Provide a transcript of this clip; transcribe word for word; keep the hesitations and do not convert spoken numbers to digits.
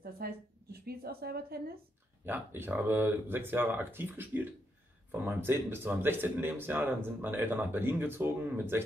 Das heißt, du spielst auch selber Tennis? Ja, ich habe sechs Jahre aktiv gespielt, von meinem zehnten bis zu meinem sechzehnten Lebensjahr. Dann sind meine Eltern nach Berlin gezogen. Mit sechzehn.